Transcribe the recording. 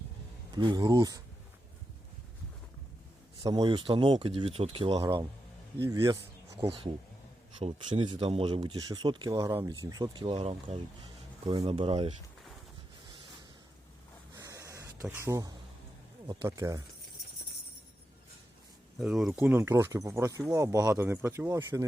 Плюс груз самої установки 900 кг і вес в ковшу. Що пшениці там може бути і 600 кг, і 700 кг, кажуть, коли набираєш. Так що отаке. Я ж говорю, куном трошки попрацював, багато не працював ще.